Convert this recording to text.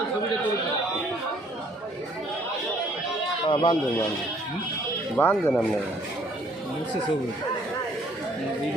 হ্যাঁ, বান্ধেন বান্ধেন বান্ধেন আপনি। ছবি।